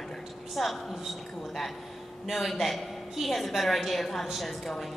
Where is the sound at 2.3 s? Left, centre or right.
Centre.